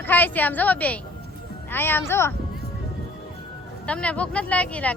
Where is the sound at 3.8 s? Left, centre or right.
Centre.